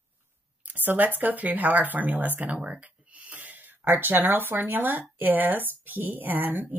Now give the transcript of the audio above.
So let's go through how our formula is going to work. Our general formula is Pn.